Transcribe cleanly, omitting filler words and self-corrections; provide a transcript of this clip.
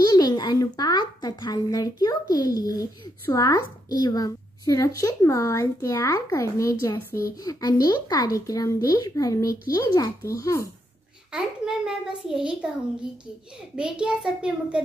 लिंग अनुपात तथा लड़कियों के लिए स्वास्थ्य एवं सुरक्षित माहौल तैयार करने जैसे अनेक कार्यक्रम देश भर में किए जाते हैं। अंत में मैं बस यही कहूँगी कि बेटियां सबके मुकद्दर।